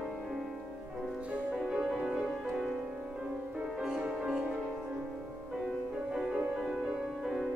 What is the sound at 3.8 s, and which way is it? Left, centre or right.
Music, centre.